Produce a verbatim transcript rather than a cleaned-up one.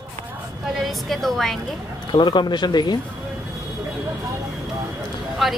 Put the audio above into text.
Colour इसके दो आएंगे। कलर कॉम्बिनेशन देखिए। और।